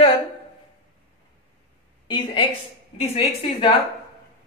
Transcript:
Here is x, this x is the